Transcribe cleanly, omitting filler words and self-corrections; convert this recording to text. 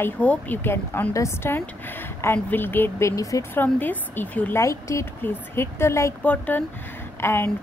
I hope you can understand and will get benefit from this. If you liked it, please hit the like button and